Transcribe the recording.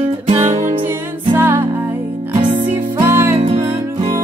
The mountainside, I see fire burn.